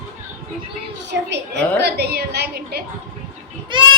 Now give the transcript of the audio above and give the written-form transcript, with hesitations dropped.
షఫీ వేసుకో దయ్యం లాగుంటే.